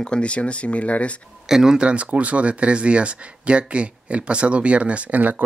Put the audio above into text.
Condiciones similares en un transcurso de 3 días, ya que el pasado viernes en la